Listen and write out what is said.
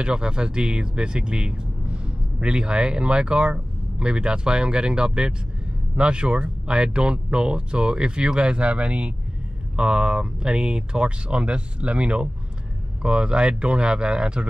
Of FSD is basically really high in my car. Maybe that's why I'm getting the updates. Not sure, I don't know. So if you guys have any thoughts on this, let me know, because I don't have an answer.